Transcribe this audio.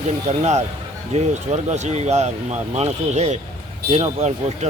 કરનાર જે સ્વર્ગવાસી માણસો છે તેનો પણ પોસ્ટર.